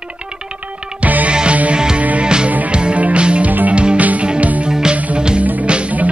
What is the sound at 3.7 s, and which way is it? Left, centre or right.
Music, right.